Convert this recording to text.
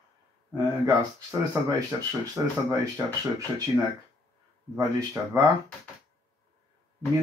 Gaz 423, 423,22.